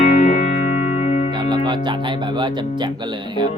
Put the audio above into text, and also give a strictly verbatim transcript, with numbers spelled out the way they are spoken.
ครับแล้วก็จัดให้แบบว่าแจ่มๆกันเลยนะครับ